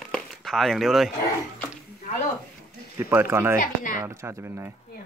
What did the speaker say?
ทาอย่างเดียวเลย พี่เปิดก่อนเลยว่ารสชาติจะเป็นไง